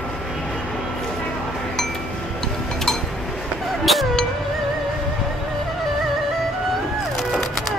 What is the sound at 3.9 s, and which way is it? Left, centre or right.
Music, centre.